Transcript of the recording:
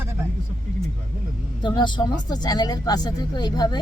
তোমরা সমস্ত চ্যানেলের পাশে থেকো এইভাবে।